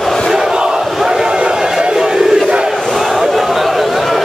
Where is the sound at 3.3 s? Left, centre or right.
Centre.